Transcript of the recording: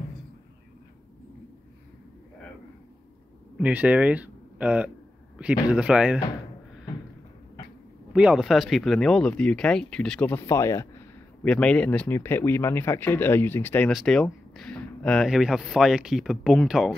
New series, Keepers of the Flame. We are the first people in the whole of the UK to discover fire. We have made it in this new pit we manufactured using stainless steel. Here we have Firekeeper Bungtong.